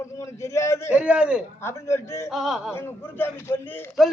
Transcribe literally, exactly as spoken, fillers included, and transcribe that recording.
உனக்கு தெரியாது தெரியாது அப்படின்னு சொல்லிட்டு ஆ, ஆ, ஆ. எங்க குருசாமி சொல்லி. சொல்லி.